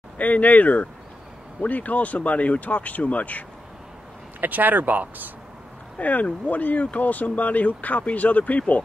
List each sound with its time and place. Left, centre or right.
0.2 s speech: left
4.4 s speech: right
5.9 s speech: left